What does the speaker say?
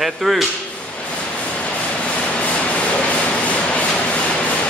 Head through.